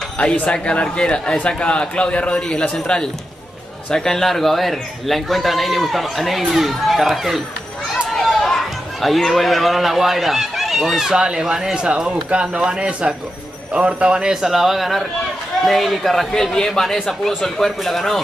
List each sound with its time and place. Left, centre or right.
0.2 s a man's voice: centre
11.1 s a man's voice: centre